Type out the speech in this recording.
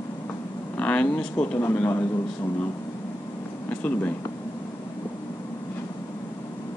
Ah, ele não exportou na melhor resolução não. Mas tudo bem.